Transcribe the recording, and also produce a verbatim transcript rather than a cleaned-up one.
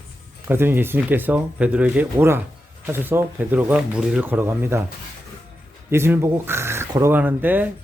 그랬더니 예수님께서 베드로에게 오라 하셔서 베드로가 물 위를 걸어갑니다. 예수님을 보고 걸어가는데.